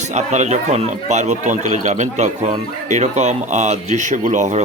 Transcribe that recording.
আপনারা যখন পার্বত্য অঞ্চলে যাবেন তখন এরকম দৃশ্যগুলো অহরহ।